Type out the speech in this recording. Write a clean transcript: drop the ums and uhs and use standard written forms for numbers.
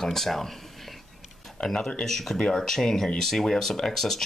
Sound. Another issue could be our chain here. You see we have some excess